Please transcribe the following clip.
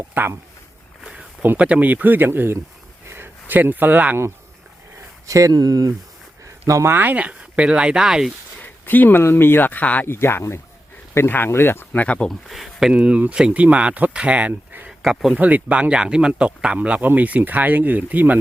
ต่ำ ผมก็จะมีพืชอย่างอื่น เช่นฝรั่ง เช่น หน่อไม้เนี่ยเป็นรายได้ที่มันมีราคาอีกอย่างหนึ่ง เป็นทางเลือกนะครับผมเป็นสิ่งที่มาทดแทนกับผลผลิตบางอย่างที่มันตกต่ำเราก็มีสินค้าอย่างอื่นที่มัน